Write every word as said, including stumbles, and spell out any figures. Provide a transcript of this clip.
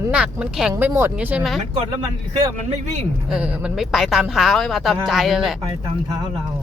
หนักมันแข็งไปหมดงี้ใช่ไหม มันกดแล้วมันเครื่องมันไม่วิ่ง เออ มันไม่ไปตามเท้าไม่มาตามใจเลยแหละ มันไม่ไปตามเท้าเรา